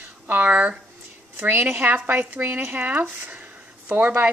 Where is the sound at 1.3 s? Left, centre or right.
Right.